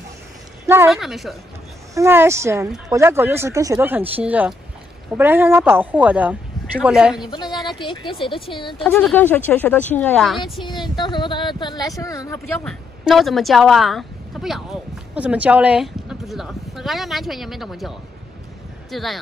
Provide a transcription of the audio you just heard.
那还没事。那还行，我家狗就是跟谁都很亲热。我本来想让它保护我的，结果嘞，你不能让它给谁都亲热。它就是跟谁都亲热呀。亲热，到时候它来生人，它不叫唤。那我怎么教啊？它不咬。我怎么教嘞？那不知道，俺家满圈也没怎么教，就这样。